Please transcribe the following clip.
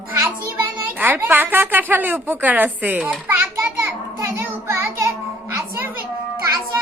ভাজি বানায়। আর পাকা কাঁঠালে উপকার আছে। পাকা কাঁঠালে উপকার আছে। কাঁচা।